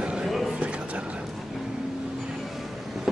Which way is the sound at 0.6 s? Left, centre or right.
Right.